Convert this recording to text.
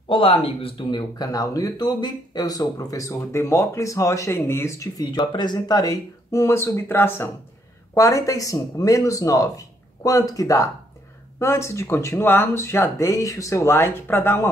Olá, amigos do meu canal no YouTube, eu sou o professor Demóclis Rocha e neste vídeo apresentarei uma subtração. 45 menos 9, quanto que dá? Antes de continuarmos, já deixe o seu like para dar uma